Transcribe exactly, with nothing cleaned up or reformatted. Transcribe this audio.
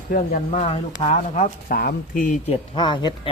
เครื่องยันมาให้ลูกค้านะครับ สาม ที เจ็ด ห้า เอช